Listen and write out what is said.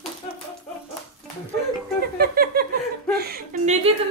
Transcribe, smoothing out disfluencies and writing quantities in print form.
Ne dedim?